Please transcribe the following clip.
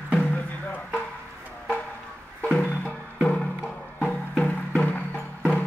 (no speech)